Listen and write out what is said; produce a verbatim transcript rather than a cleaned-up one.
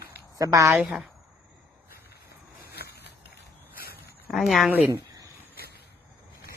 สบายค่ะ อายางหลิน